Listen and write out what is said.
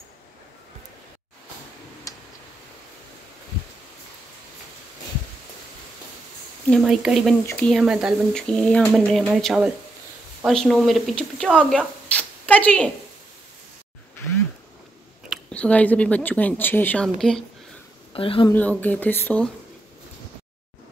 ये हमारी कढ़ी बन चुकी है, हमारी दाल बन चुकी है, यहाँ बन रहे हैं हमारे चावल। और स्नो मेरे पीछे पीछे आ गया, क्या चाहिए? सो गाइस अभी बज चुके हैं 6 शाम के और हम लोग गए थे सो।